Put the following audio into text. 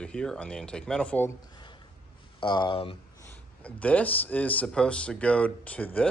Here on the intake manifold. This is supposed to go to this.